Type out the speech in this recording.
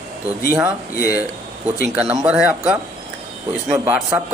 तो जी हाँ, ये कोचिंग का नंबर है आपका। तो इसमें व्हाट्सएप।